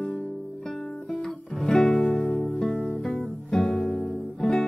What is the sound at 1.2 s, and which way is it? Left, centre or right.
Music, centre.